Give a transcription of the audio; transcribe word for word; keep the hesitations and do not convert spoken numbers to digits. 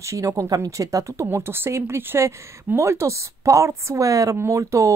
Con camicetta, tutto molto semplice, molto sportswear, molto.